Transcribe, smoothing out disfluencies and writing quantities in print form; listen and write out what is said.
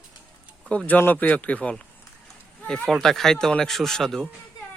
খুব জনপ্রিয় একটি ফল। এই ফলটা খাইতে অনেক সুস্বাদু।